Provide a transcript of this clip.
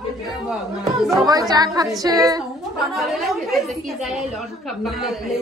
সবাই চা খাচ্ছে।